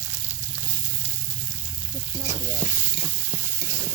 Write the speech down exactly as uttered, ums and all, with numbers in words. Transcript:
Krishna ପିଆଜ।